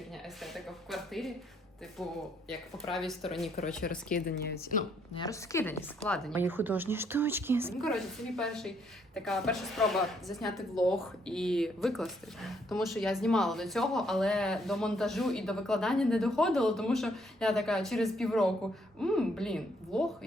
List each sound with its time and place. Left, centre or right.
0.4 s a woman's voice: centre
2.5 s a woman's voice: centre
4.1 s speech: left
5.1 s a woman's voice: centre